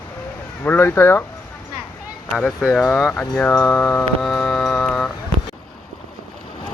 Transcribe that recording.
물놀이 타요? 네. 알았어요. 안녕.